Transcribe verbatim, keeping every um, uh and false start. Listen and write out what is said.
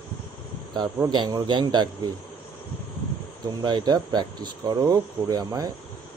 তারপর গ্যাঙর গ্যাং ডাকবে। তোমরা এটা প্র্যাকটিস করো, করে আমায়।